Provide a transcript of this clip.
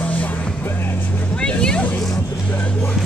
Who are you?